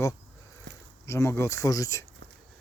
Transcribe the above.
Że mogę otworzyć.